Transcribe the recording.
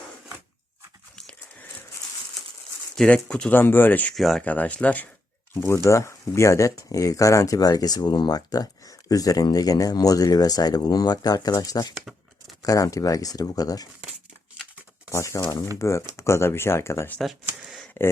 Direkt kutudan böyle çıkıyor arkadaşlar. Burada bir adet garanti belgesi bulunmakta. Üzerinde gene modeli vesaire bulunmakta arkadaşlar. Garanti belgesi de bu kadar. Başka var mı? Böyle, bu kadar bir şey arkadaşlar.